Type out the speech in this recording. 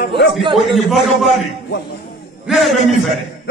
Nin ye barikaba de ye. Ne yɛrɛ bɛ min fɛ dɛ.